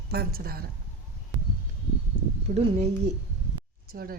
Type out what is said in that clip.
పంచదార. ఇప్పుడు నెయ్యి చూడండి.